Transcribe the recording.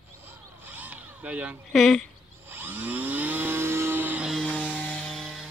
ได้ยัง อืม